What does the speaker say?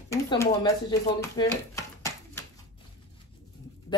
Give me some more messages, Holy Spirit.